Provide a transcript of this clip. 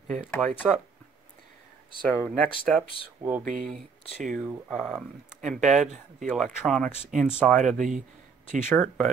It lights up. So next steps will be to embed the electronics inside of the t-shirt, but